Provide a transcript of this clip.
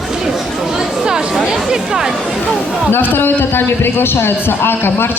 Саша, не отвлекай. На второй татами приглашаются Ака.